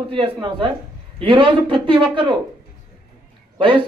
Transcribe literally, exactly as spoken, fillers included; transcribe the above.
గుర్తు చేసుకున్నాం సార్. ఈరోజు ప్రతి ఒక్కరూ వైఎస్.